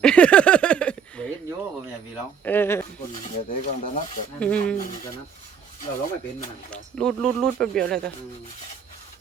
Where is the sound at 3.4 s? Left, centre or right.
Left.